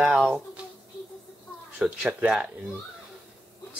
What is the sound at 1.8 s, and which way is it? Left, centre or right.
Speech, centre.